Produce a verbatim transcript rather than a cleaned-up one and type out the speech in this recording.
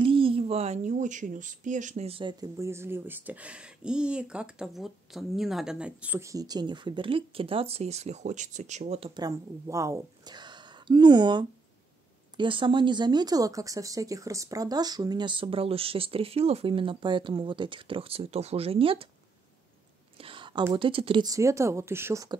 Боязливо, не очень успешно из-за этой боязливости. И как-то вот не надо на сухие тени Фаберлик кидаться, если хочется чего-то прям вау. Но я сама не заметила, как со всяких распродаж у меня собралось шесть рефилов, именно поэтому вот этих трех цветов уже нет. А вот эти три цвета вот еще в